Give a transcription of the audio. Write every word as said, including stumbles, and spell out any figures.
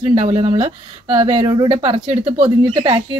ഉണ്ടാവുമല്ലോ, നമ്മൾ വേരോടുകൂടെ പറിച്ചെടുത്ത് പൊതിഞ്ഞിട്ട് പാക്ക്.